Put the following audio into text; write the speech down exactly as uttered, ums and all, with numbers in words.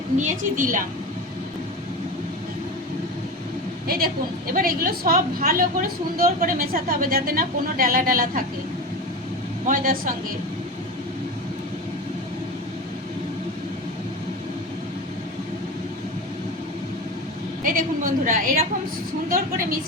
নিয়েছি, দিলাম। এই দেখুন, এবার এগুলো সব ভালো করে সুন্দর করে মেশাতে হবে যাতে না কোনো ডেলা ডেলা থাকে ময়দার সঙ্গে। এই দেখুন বন্ধুরা, এরকম সুন্দর করে।